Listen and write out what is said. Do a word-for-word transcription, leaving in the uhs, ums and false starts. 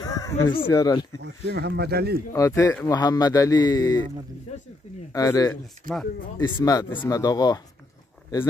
بسیار عالی. آته محمد علی. آته محمد علی. آره. اسمت، اسمت آقا. از.